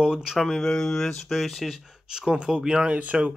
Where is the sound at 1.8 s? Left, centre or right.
Centre.